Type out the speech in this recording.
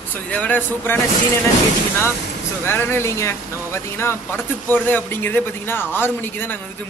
So இதை விட சூப்பரான சீன் என்னன்னு கேட்டிங்கன்னா, ஸோ வேற என்ன இல்லைங்க, நம்ம பார்த்தீங்கன்னா படத்துக்கு போகிறது அப்படிங்கிறதே பார்த்தீங்கன்னா 6 மணிக்கு தான் நாங்கள் வந்துட்டு.